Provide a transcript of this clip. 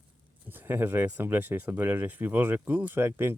Że jestem w lesie i sobie leżę, śpi. Boże, kurczę, jak pięknie.